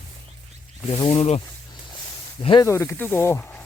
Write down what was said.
그래서 오늘은 해도 이렇게 뜨고.